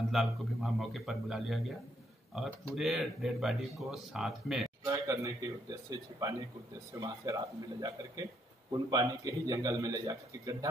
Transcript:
नंदलाल को भी वहाँ मौके पर बुला लिया गया और पूरे डेड बॉडी को साथ में डिस्ट्रॉय करने के उद्देश्य से, छिपाने के उद्देश्य से वहाँ से रात में ले जा करके कुंडपानी के ही जंगल में ले जाकर के गड्ढा।